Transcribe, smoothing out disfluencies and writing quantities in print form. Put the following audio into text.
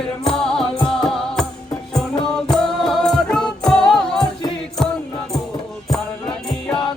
মালা। শোনো গো রূপসী কন্যা গো, কার লাগিয়া।